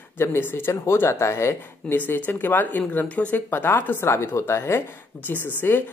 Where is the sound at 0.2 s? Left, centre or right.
Left.